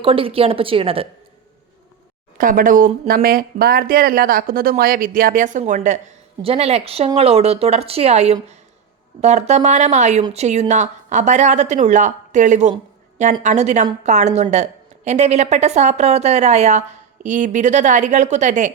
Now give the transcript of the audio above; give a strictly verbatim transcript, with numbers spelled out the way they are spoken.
കൊണ്ടിരിക്കുകയാണ് ഇപ്പോൾ ചെയ്യണത്. കപടവും നമ്മെ ഭാരതീയരല്ലാതാക്കുന്നതുമായ വിദ്യാഭ്യാസം കൊണ്ട് ജനലക്ഷങ്ങളോട് തുടർച്ചയായും വർദ്ധമാനമായും ചെയ്യുന്ന അപരാധത്തിനുള്ള തെളിവും ഞാൻ അനുദിനം കാണുന്നുണ്ട്. എന്റെ വിലപ്പെട്ട സഹപ്രവർത്തകരായ ഈ ബിരുദധാരികൾക്കു തന്നെ.